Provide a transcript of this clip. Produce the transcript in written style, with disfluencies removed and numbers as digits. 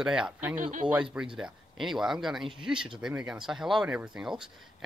It out. Prangya always brings it out. Anyway, I'm going to introduce you to them. They're going to say hello and everything else.